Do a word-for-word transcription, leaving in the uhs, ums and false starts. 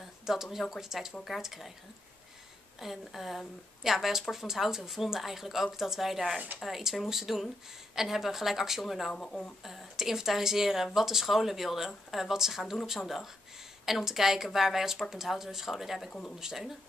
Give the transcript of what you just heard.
Dat om in zo'n korte tijd voor elkaar te krijgen. En um, ja, wij als Sportpunt Houten vonden eigenlijk ook dat wij daar uh, iets mee moesten doen. En hebben gelijk actie ondernomen om uh, te inventariseren wat de scholen wilden, uh, wat ze gaan doen op zo'n dag. En om te kijken waar wij als Sportpunt Houten de scholen daarbij konden ondersteunen.